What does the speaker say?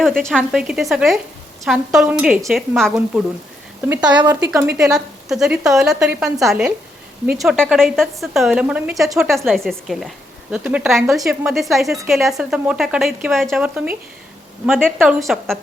होते छानपैकी ते सगळे छान तळून घ्यायचे मागून पुढून. तुम्ही तव्यावरती कमी तेलात जरी तळलं तरी पण चालेल. मी छोट्या कढईतच तळलं म्हणून मी त्या छोट्या स्लायसेस केल्या. जर तुम्ही ट्रायंगल शेपमध्ये स्लायसेस केले असेल तर मोठ्या कढईत किंवा याच्यावर तुम्ही मध्ये तळू शकता.